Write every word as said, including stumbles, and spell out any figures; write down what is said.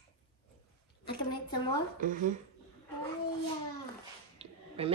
I can make some more? Mm-hmm. Oh, yeah.